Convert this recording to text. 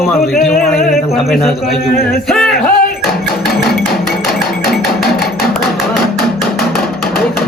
Video વાળા એટલે તને ખબર ના હોય તો કહી દઉં. હે હે.